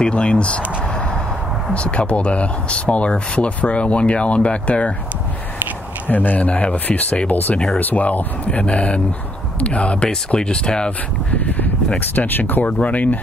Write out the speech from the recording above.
Seedlings. There's a couple of the smaller filifera, 1 gallon back there. And then I have a few sables in here as well. And then basically just have an extension cord running.